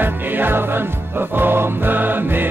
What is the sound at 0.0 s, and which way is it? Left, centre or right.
Music, right.